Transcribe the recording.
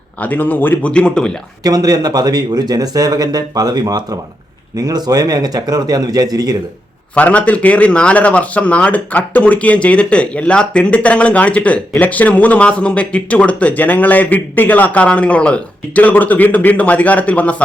അതിനൊന്നും ഒരു ബുദ്ധിമുട്ടുമില്ല. മുഖ്യമന്ത്രി എന്ന പദവി ഒരു ജനസേവകന്റെ പദവി മാത്രമാണ്. നിങ്ങൾ സ്വയമേ അങ്ങ് ചക്രവർത്തിയാന്ന് വിചാരിച്ചിരിക്കരുത്. ഭരണത്തിൽ കയറി 4.5 വർഷം നാട് കട്ടുമുടിക്കുകയും ചെയ്തിട്ട് എല്ലാ തെണ്ടിത്തരങ്ങളും കാണിച്ചിട്ട് ഇലക്ഷന് 3 മാസം മുമ്പേ കിറ്റ് കൊടുത്ത് ജനങ്ങളെ വിഡ്ഢികളാക്കാറാണ് നിങ്ങളുള്ളത്. കിറ്റുകൾ കൊടുത്ത് വീണ്ടും വീണ്ടും അധികാരത്തിൽ വന്ന.